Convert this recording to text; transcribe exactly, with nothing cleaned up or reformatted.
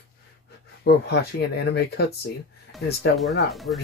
we're watching an anime cutscene. And instead we're not. We're